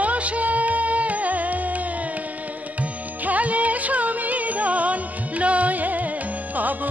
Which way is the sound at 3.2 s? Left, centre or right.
Right.